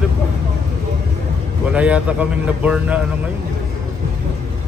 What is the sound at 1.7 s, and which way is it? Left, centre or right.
A man's voice, centre.